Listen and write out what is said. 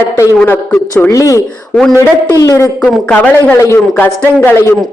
உனக்கு சொல்லி உன்னிடத்தில் இருக்கும் கவலைகளையும் கஷ்டங்களையும்.